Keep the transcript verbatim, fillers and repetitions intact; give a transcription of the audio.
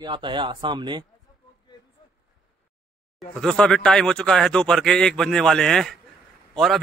आता है सामने। तो दोस्तों अभी टाइम हो चुका है दोपहर के एक बजने वाले हैं और अभी।